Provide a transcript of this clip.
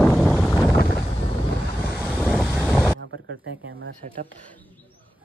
यहाँ पर करते हैं कैमरा सेटअप।